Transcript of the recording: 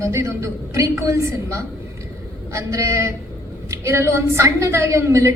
ಇದೊಂದು prequel cinema. ಅಂದರೆ ಇದರಲ್ಲಿ ಒಂದು ಸಣ್ಣದಾಗಿ ಒಂದು ಮಿಲಿಟರಿ.